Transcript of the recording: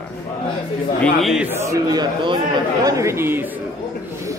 Vinícius e Antônio, Antônio Vinícius.